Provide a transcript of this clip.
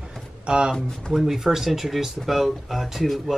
When we first introduced the boat to, well,